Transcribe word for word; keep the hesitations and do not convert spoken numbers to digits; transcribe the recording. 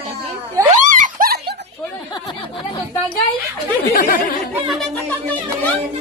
Tagay.